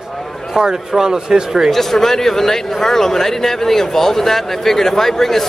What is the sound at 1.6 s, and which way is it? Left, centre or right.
A man's voice, centre.